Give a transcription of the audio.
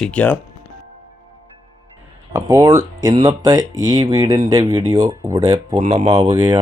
അപ്പോൾ ഇന്നത്തെ ഈ വീടിന്റെ വീഡിയോ ഇവിടെ പൂർണ്ണമാവുകയാണ്.